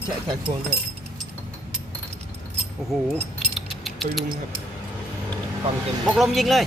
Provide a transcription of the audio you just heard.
ใช่ไขควงด้วย โอ้โห ไปลุงครับ ฟังเต็ม บกลมยิงเลย